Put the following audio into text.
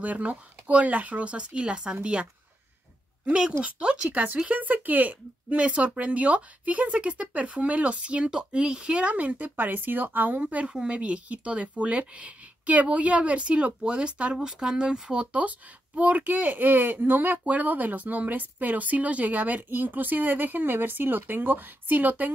Moderno con las rosas y la sandía. Me gustó, chicas. Fíjense que me sorprendió. Fíjense que este perfume lo siento ligeramente parecido a un perfume viejito de Fuller, que voy a ver si lo puedo estar buscando en fotos, porque no me acuerdo de los nombres, pero sí los llegué a ver. Inclusive déjenme ver si lo tengo. Si lo tengo.